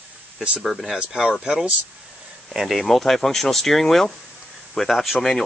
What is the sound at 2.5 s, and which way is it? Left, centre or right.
Speech, centre.